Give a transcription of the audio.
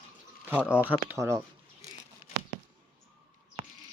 ถอดออกครับ ถอดออก